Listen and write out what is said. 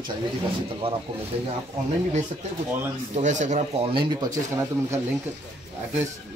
चाहिए थी वैसी तलवार आपको मिल जाएगी। आप ऑनलाइन भी भेज सकते हैं कुछ? ऑनलाइन। तो वैसे अगर आपको ऑनलाइन भी परचेज करना है तो मैं इनका लिंक एड्रेस।